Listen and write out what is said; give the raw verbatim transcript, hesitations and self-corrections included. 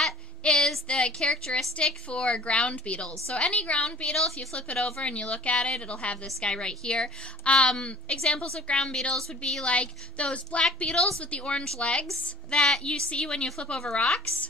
Is the characteristic for ground beetles. So any ground beetle, if you flip it over and you look at it, it'll have this guy right here. Um, examples of ground beetles would be like those black beetles with the orange legs that you see when you flip over rocks.